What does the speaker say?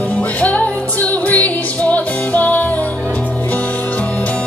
Hurt to reach for the fun.